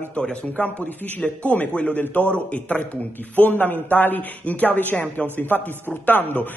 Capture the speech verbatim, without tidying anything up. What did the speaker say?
Vittoria su un campo difficile come quello del Toro e tre punti fondamentali in chiave Champions. Infatti, sfruttando